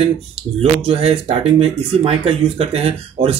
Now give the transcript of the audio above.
लोग जो है स्टार्टिंग में इसी माइक का यूज़ करते हैं और।